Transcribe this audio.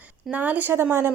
4%